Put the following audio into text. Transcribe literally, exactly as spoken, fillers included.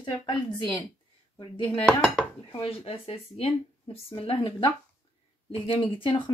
تيبقى للتزيين. وعندي هنايا الحوايج الأساسيين. بسم الله نبدا اللي هي مئتين.